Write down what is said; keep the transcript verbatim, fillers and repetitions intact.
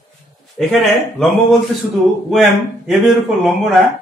এখানে লম্ব বলতে শুধু ও M A B এর উপর লম্ব না।